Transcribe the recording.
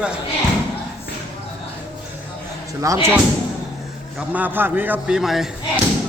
ฉลามชน กลับมาภาคนี้ครับปีใหม่